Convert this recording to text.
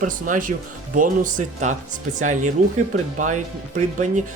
Персонажів, бонуси та спеціальні рухи, придбані.